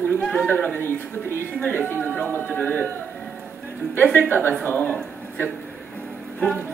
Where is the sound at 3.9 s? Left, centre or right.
Left.